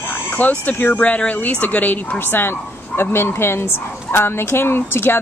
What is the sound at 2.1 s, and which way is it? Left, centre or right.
Speech, left.